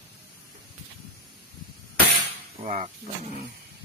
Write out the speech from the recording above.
Wah.